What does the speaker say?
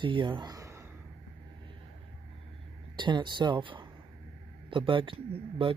The tent itself, the bug.